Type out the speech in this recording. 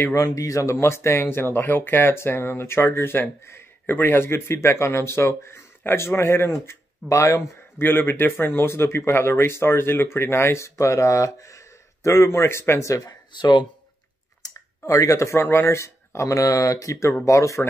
Run these on the Mustangs and on the Hellcats and on the Chargers, and everybody has good feedback on them. So I just went ahead and buy them, be a little bit different. Most of the people have the Racestars. They look pretty nice, but they're a little bit more expensive. So I already got the front runners. I'm gonna keep the Robotos for